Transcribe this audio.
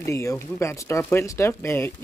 Deal. We about to start putting stuff back.